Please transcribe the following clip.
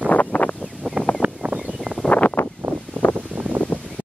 (no speech)